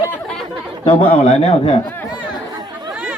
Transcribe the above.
เจ้ามาเอาหลายแนวแท้